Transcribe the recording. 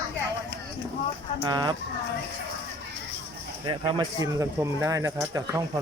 ครับ และเข้ามาชิมกันชมได้นะครับ จากช่องพ